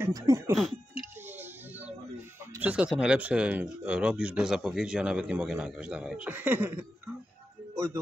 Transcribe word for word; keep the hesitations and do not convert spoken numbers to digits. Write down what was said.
Wszystko co najlepsze robisz bez zapowiedzi, a nawet nie mogę nagrać. Dawaj.